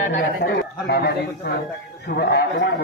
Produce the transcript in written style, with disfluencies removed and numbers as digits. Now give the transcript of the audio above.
बाबाजींचं शुभ आगमन.